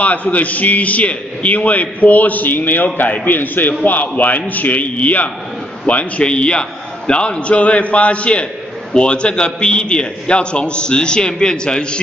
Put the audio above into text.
画出个虚线，因为波形没有改变，所以画完全一样，完全一样。然后你就会发现，我这个 B 点要从实线变成虚。